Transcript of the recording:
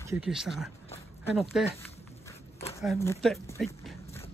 キレキレしたから。はい、乗って。はい、乗って。はい。